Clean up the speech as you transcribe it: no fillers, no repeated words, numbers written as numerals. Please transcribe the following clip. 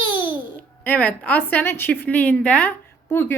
Evet, Asya'nın çiftliğinde bugün.